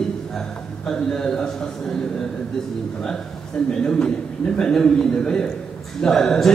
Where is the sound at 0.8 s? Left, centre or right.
Centre.